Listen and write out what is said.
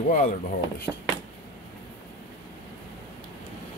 Why they're the hardest.